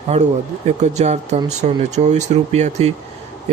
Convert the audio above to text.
હળવદ 1324 રૂપિયાથી.